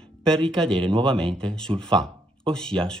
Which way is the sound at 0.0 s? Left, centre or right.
Centre.